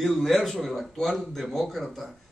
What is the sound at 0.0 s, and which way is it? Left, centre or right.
A man's voice, centre.